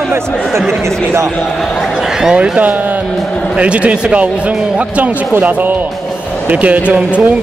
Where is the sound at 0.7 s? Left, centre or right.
Right.